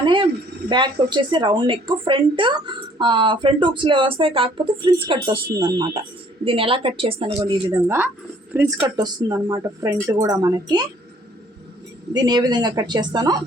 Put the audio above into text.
Back వచ్చేసి round neck, front హుక్స్లో వస్తాయి, కాకపోతే ఫ్రిన్స్ కట్ వస్తుంది అనమాట. దీన్ని ఎలా కట్ చేస్తాను కూడా ఈ విధంగా ఫ్రిన్స్ కట్ వస్తుంది అనమాట ఫ్రంట్ కూడా మనకి. దీన్ని ఏ విధంగా కట్ చేస్తానో.